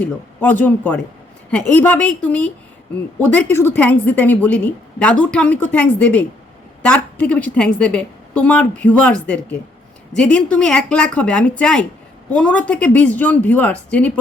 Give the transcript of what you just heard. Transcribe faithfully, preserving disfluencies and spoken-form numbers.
কজন করে? হ্যাঁ, এইভাবেই তুমি ওদেরকে শুধু thanks দিতে আমি বলিনি, দাদু ঠাম্মিকে thanks দেবেই, তার থেকে বেশি thanks দেবে তোমার ভিউয়ার্সদেরকে। যেদিন তুমি এক লাখ হবে, আমি চাই পনেরো থেকে বিশ জন ভিউয়ার্স যিনি।